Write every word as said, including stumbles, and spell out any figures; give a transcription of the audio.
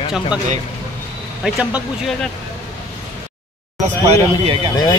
चंपक भाई, चंपक पूछिएगा। स्पाइरल भी है क्या?